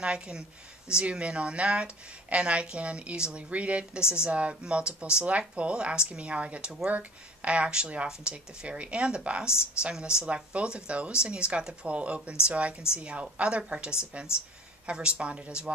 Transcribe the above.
I can zoom in on that and I can easily read it. This is a multiple select poll asking me how I get to work. I actually often take the ferry and the bus, so I'm going to select both of those, and he's got the poll open so I can see how other participants have responded as well.